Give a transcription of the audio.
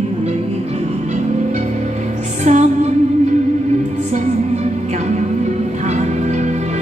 裏面，心中感嘆。